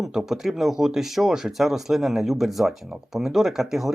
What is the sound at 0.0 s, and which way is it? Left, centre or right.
Speech, centre.